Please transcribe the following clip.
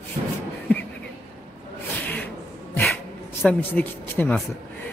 下道で来てます。